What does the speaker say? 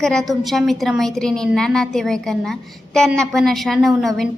करा तुमच्या मित्रमैत्रिणींना, नातेवाईकांना, त्यांना पण अशा नवनवीन.